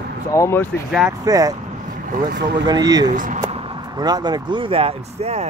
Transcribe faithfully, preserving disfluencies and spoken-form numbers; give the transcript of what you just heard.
It's almost exact fit, but that's what we're gonna use. We're not gonna glue that. Instead,